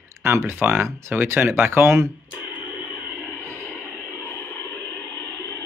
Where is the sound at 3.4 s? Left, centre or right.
Right.